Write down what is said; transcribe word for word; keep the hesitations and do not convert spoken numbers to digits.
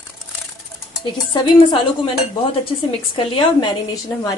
देखिए सभी मसालों को मैंने बहुत अच्छे से मिक्स कर लिया और मैरिनेशन हमारी।